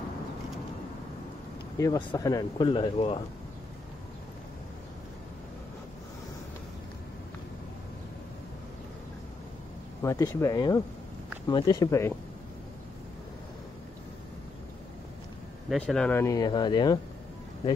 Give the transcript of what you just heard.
يبغى الصحنين كلها يبغاها. ما تشبعي ها؟ ما تشبعي. ليش الأنانية هذه ها؟ ليش؟